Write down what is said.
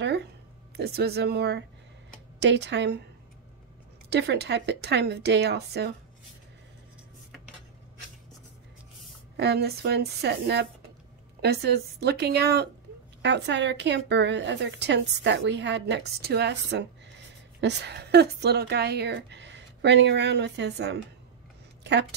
This was a more daytime, different type of time of day also. This one's setting up. This is looking out outside our camper, other tents that we had next to us, and this little guy here running around with his captain.